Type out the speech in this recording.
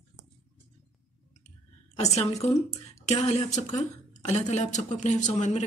अस्सलाम वालेकुम, क्या हाल है आप सबका? अल्लाह ताला आप सबको अपने हिफ्ज़ व अमान में।